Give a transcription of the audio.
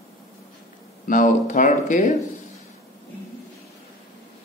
Now third case.